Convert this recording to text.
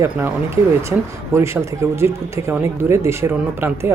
আপনারা অনেকেই রয়েছেন বরিশাল থেকে, উজিরপুর থেকে অনেক দূরে, দেশের অন্য প্রান্তে।